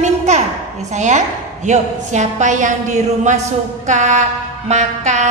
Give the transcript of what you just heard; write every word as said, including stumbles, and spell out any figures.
K. Ya sayang. Ayo, siapa yang di rumah suka makan?